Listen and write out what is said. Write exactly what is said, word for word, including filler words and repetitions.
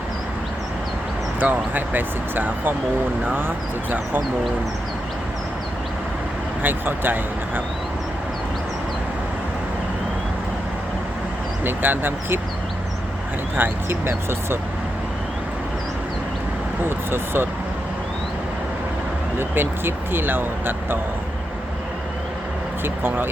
ก็ให้ไปศึกษาข้อมูลเนาะศึกษาข้อมูล ให้เข้าใจนะครับ ในการทำคลิป ให้ถ่ายคลิปแบบสดๆ พูดสดๆ หรือเป็นคลิปที่เราตัดต่อ คลิปของเรา